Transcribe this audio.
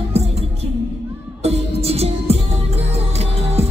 Play the king. 우리 진짜.